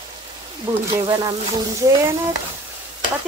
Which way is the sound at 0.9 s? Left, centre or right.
Centre.